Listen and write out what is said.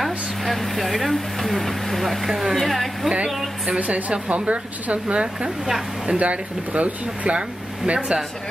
Kaas. En kruiden. Lekker. Ja, ik hoop het. Kijk, en we zijn zelf hamburgertjes aan het maken. Ja. En daar liggen de broodjes al klaar. Met